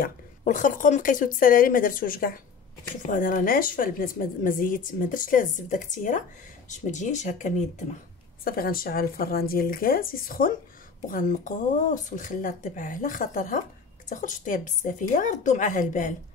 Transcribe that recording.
والخرقوم لقيتو تسالالي ما درتوش كاع. شوفوا أنا راه ناشفة البنات، ما زيدت ما درتش لها الزبدة كثيرة باش ما تجيش هكا ميدمه. صافي غنشعل الفران ديال الغاز يسخن وغنقص ونخليها طيب على خاطرها، كتاخذش طياب بزاف، هي ردوا معاها البال.